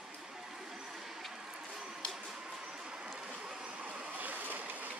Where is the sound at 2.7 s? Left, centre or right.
Right.